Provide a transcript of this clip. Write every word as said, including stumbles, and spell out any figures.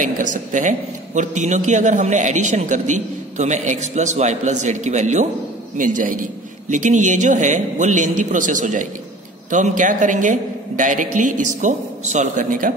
कर सकते हैं और तीनों की अगर हमने एडिशन कर दी तो हमें x plus y plus z की वैल्यू मिल जाएगी। लेकिन ये जो है वो लेंथी प्रोसेस हो जाएगी, तो हम क्या करेंगे, डायरेक्टली इसको सॉल्व करने का।